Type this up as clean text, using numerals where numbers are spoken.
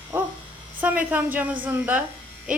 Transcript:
Oh, Samet amcamızın da.